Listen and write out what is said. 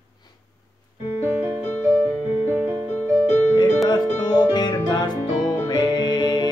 Kirkastuu, kirkastuu.